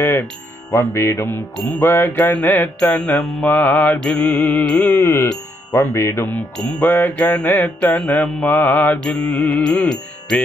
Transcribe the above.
வம்பிடும் கும்பகனத்தன மார்பில், வம்பிடும் கும்பகனத்தன மார்பில்.